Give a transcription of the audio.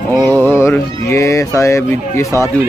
और ये सारे ये साथ।